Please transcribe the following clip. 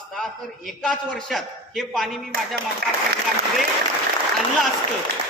असता तर एकाच वर्षात हे पाणी मी माझ्या मतदारसंघामध्ये आणलं असतं.